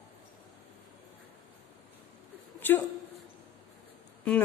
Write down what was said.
Cu.